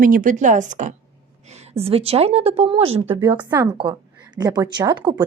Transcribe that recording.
Мені, будь ласка. Звичайно, допоможемо тобі, Оксанко. Для початку.